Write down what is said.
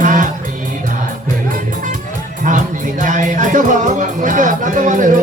5 ปีดาดดื่น ทำสิ่งใดให้ เจ้าของวันเกิดรับรางวัลเลย